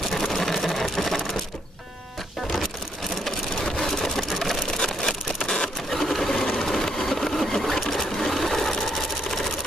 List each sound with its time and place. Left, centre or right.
0.1 s vehicle: centre
3.3 s a sound: centre
5.9 s sewing machine: centre